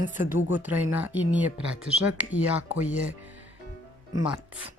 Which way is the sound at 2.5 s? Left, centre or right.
Right.